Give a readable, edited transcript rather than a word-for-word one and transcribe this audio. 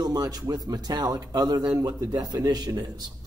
Much with metallic other than what the definition is.